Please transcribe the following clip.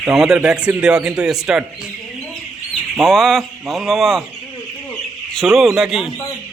তো আমাদের ভ্যাকসিন দেওয়া কিন্তু স্টার্ট। মামা, মামুন মামা, শুরু নাকি?